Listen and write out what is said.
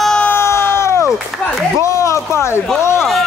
Boa, pai, boa!